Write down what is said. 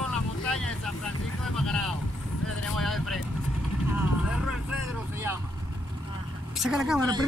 La montaña de San Francisco de Macarao. La tenemos allá de frente. Cerro El Cedro se llama. Saca la cámara.